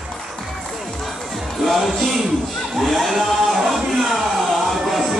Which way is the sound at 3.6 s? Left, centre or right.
Centre.